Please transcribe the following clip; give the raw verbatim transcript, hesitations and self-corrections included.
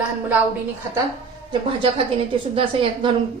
लहान मुलं आवडीने खातात. जे भाज्या खाते नाही ते सुद्धा असं यात घालून.